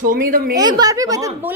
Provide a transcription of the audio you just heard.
Show me the mail. एक बार भी बोला।